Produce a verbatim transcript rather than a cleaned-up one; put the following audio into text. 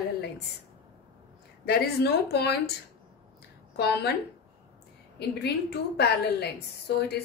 Lines. There is no point common in between two parallel lines. So it is.